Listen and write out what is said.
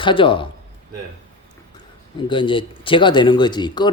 타죠. 네. 그러니까 이제 재가 되는 거지.